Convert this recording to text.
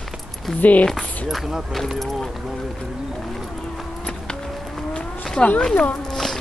Zec. Ja su napravili ovo za ove televizije. Šta?